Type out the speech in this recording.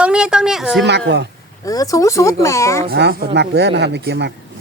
ตรงนี้ตรงนี้เออ สิมักบ่ เออสูงสุดแหม อ้าวเปิดมักเด้อนะครับเมื่อกี้มัก